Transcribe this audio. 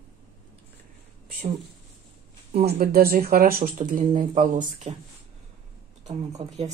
В общем, может быть, даже и хорошо, что длинные полоски. Потому как я